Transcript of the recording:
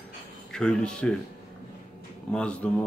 Köylüsü, mazlumu.